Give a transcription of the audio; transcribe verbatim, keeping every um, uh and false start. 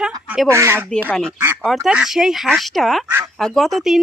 এবং নাক দিয়ে পানি। অর্থাৎ সেই হাঁসটা গত তিন।